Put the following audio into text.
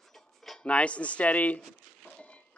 Nice and steady.